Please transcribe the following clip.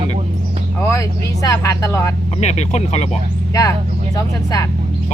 โอ้ยวีซ่าผ่านตลอด เอาแม่เป็นคนเขาเลยบอก จ้าสองสัญชาติ.